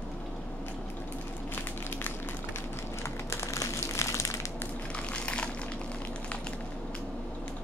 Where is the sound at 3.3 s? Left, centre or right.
Left.